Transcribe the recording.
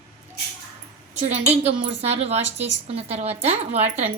చూడండి, ఇంకా 3 సార్లు వాష్ చేసుకున్న తర్వాత వాటర్.